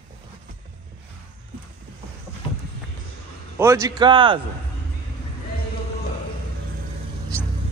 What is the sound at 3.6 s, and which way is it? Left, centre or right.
Speech, centre.